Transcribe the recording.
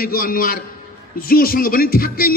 अनुहार जोसँग पनि ठ्याक्कै।